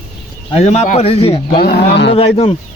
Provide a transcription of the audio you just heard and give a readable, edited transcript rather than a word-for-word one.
আচ্ছা, মাফ করে দিছি। আমরা যাইতাম।